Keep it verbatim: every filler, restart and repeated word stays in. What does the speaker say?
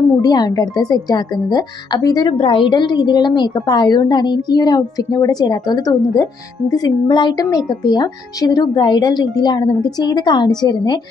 മുടിയാണ് അടുത്ത് സെറ്റാക്കുന്നത്. അപ്പോൾ ഇതൊരു ബ്രൈഡൽ രീതിയിലുള്ള മേക്കപ്പ് ആയതുകൊണ്ടാണ് എനിക്ക് ഈ ഒരു ഔട്ട്ഫിറ്റിന്റെ കൂടെ ചേരാത്ത പോലെ തോന്നുന്നത്. നമുക്ക് സിമ്പിളായിട്ടും മേക്കപ്പ് ചെയ്യാം, പക്ഷേ ഇതൊരു ബ്രൈഡൽ രീതിയിലാണ് നമുക്ക് ചെയ്ത് കാണിച്ചു തരുന്നത്.